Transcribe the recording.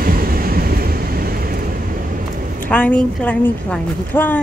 Climbing, climbing, climbing, climbing.